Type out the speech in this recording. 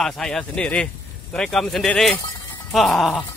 Saya sendiri, rekam sendiri.